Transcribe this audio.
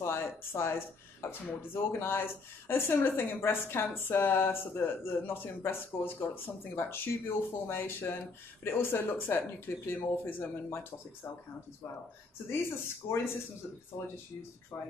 Sized up to more disorganized. And a similar thing in breast cancer, so the Nottingham breast score's got something about tubule formation, but it also looks at nuclear pleomorphism and mitotic cell count as well. So these are scoring systems that the pathologists use to try and